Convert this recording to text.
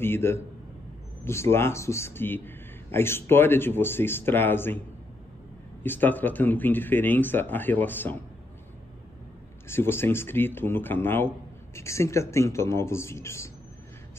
Vida, dos laços que a história de vocês trazem, está tratando com indiferença a relação. Se você é inscrito no canal, fique sempre atento a novos vídeos.